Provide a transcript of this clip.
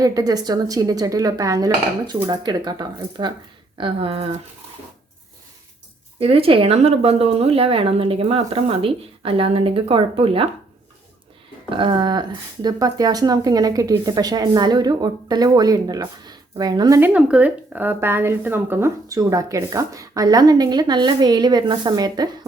ഇട്ട് ജസ്റ്റ് ഒന്ന് ചീനച്ചട്ടിയിലോ പാനിലോ ഒക്കെ ഒന്ന് ചൂടാക്കി എടുക്കാം കേട്ടോ. ഇപ്പം ഇത് ചെയ്യണം നിർബന്ധമൊന്നുമില്ല, വേണമെന്നുണ്ടെങ്കിൽ മാത്രം മതി, അല്ലാന്നുണ്ടെങ്കിൽ കുഴപ്പമില്ല. ഇതിപ്പോൾ അത്യാവശ്യം നമുക്കിങ്ങനെ കിട്ടിയിട്ട്, പക്ഷേ എന്നാലും ഒരു ഒട്ടൽ പോലെ ഉണ്ടല്ലോ. വേണമെന്നുണ്ടെങ്കിൽ നമുക്കിത് പാനിലിട്ട് നമുക്കൊന്ന് ചൂടാക്കിയെടുക്കാം. അല്ലാന്നുണ്ടെങ്കിൽ നല്ല വെയിൽ വരുന്ന സമയത്ത്.